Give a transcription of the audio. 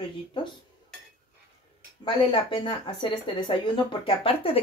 Rollitos. Vale la pena hacer este desayuno porque aparte de